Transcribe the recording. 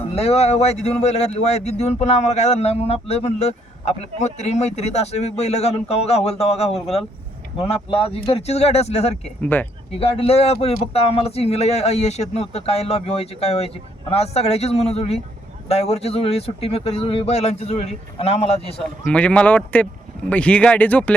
लय वायदी देऊन बैल घातली, वायदी देऊन पण आम्हाला काय झालं नाही. म्हणून आपलं म्हणलं आपल्या मैत्रीत असे बैल घालून कवा गावल तवा गावल गुलाल, म्हणून आपलं आज ही घरचीच गाडी असल्यासारखी आहे. ही गाडी लय वेळा पडली, फक्त आम्हाला सीमेला यश येत नव्हतं, काय लॉबी व्हायची काय व्हायची, पण आज सगळ्याचीच म्हणून जुळली, ड्रायव्हरची जुळली, सुट्टी मेकरची जुळली, बैलांची जुळली आणि आम्हाला आज यश आलं. म्हणजे मला वाटते ही गाडी झोपल्या.